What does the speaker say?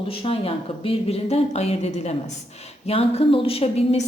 Oluşan yankı birbirinden ayırt edilemez. Yankının oluşabilmesi